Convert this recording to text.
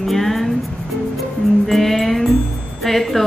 Yan. And then, ay, ito.